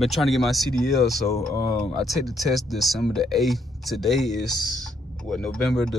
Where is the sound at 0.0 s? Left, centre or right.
Centre.